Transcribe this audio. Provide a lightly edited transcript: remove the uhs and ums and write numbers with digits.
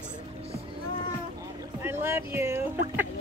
I love you.